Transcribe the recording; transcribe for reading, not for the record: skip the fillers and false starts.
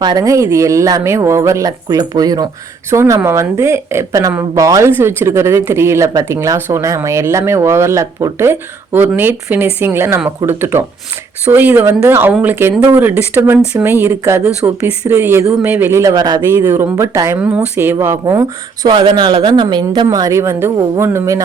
பாருங்கள், இது எல்லாமே ஓவர்லாக்குள்ளே போயிடும். ஸோ நம்ம வந்து இப்போ நம்ம பால்ஸ் வச்சுருக்கிறதே தெரியல பார்த்தீங்களா? ஸோ நம்ம எல்லாமே ஓவர்லாக் போட்டு ஒரு நீட் ஃபினிஷிங்கில் நம்ம கொடுத்துட்டோம். ஸோ இது வந்து அவங்களுக்கு எந்த ஒரு டிஸ்டர்பன்ஸுமே இருக்காது. ஸோ பிசுறு எதுவுமே வெளியில் வராது. இது ரொம்ப டைமும் சேவ் ஆகும். ஸோ அதனால தான் நம்ம இந்த மாதிரி வந்து ஒவ்வொன்றுமே.